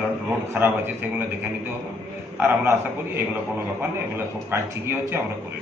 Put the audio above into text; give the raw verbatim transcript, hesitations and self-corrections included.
Road খারাপ আছে, সেগুলো দেখে নিতে হবে। আর আমরা আশা করি এগুলো কোনো ব্যাপার নেই, এগুলো সব কাজ ঠিকই হচ্ছে, আমরা করে।